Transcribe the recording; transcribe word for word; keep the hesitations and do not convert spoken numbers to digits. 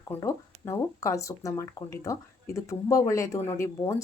ಮಾಡಿಕೊಂಡು ನಾವು ಕಾಲು ಸೂಪ್ನ ಮಾಡ್ಕೊಂಡಿದ್ದು. ಇದು ತುಂಬ ಒಳ್ಳೆಯದು ನೋಡಿ, ಬೋನ್ಸ್.